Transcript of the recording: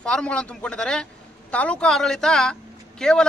ಫಾರ್ಮ್ಗಳನ್ನು ತುಂಬಿಕೊಂಡಿದ್ದಾರೆ. ತಾಲೂಕು ಆಡಳಿತ ಕೇವಲ.